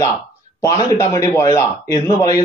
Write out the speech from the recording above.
പണം കിട്ടാൻ വേണ്ടി പോയതാ എന്ന് പറയുന്ന.